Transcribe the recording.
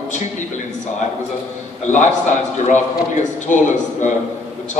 Two people inside. It was a life-size giraffe, probably as tall as the top.